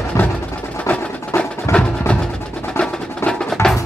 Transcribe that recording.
(no speech)